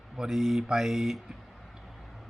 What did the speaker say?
พอดีไป